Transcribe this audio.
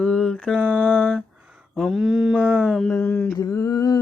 അമ്മ നെഞ്ചിൽ.